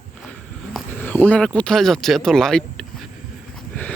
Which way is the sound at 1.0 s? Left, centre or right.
Left.